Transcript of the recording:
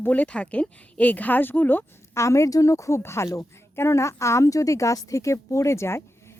বলে থাকেন এই ঘাসগুলো আমের জন্য খুব ভালো, কেননা আম যদি গাছ থেকে পড়ে যায়।